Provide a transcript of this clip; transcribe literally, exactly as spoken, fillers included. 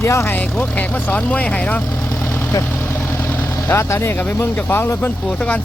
เดี๋ยวให้โค้ชแขกมาสอนมวยให้เนาะ แต่ว่าตอนนี้ก็ไปมึงเจ้าของรถเพิ่นปลูกซะก่อน